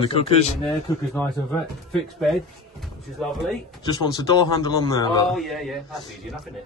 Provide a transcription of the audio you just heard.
The cookers. In there, cooker's nice and fixed bed, which is lovely. Just wants a door handle on there. Oh yeah, that's easy enough, isn't it?